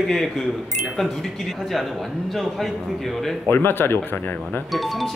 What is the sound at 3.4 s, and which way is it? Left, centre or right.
Speech, left.